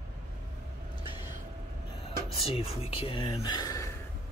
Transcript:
Now, let's see if we can.